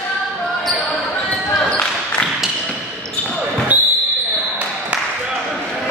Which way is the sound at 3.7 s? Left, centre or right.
Right.